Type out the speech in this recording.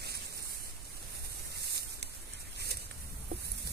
(no speech)